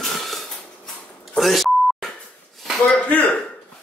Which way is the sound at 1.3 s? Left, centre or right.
Centre.